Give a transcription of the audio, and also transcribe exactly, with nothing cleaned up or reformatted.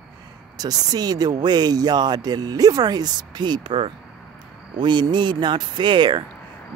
To see the way Yah deliver his people, we need not fear.